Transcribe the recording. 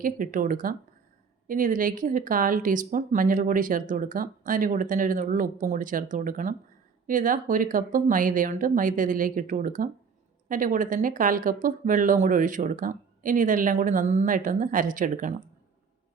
ഇട്ട് കൊടുക്കാം. ഇനി ഇതിലേക്ക് ഒരു 1/4 ടീസ്പൂൺ മഞ്ഞൾപ്പൊടി ചേർത്ത് കൊടുക്കാം. അതിന്റെ കൂടെ തന്നെ ഒരു നുള്ളു ഉപ്പും കൂടി ചേർത്ത് കൊടുക്കണം. ഇനി ഇതാ 1 കപ്പ് മൈദയുണ്ട്. മൈദ ഇതിലേക്ക് ഇട്ട് കൊടുക്കാം. അതിന്റെ കൂടെ തന്നെ 1/4 കപ്പ് വെള്ളവും കൂടി ഒഴിച്ചു കൊടുക്കാം. ഇനി ഇതെല്ലാം കൂടി നന്നായിട്ടൊന്ന് അരച്ചെടുക്കണം.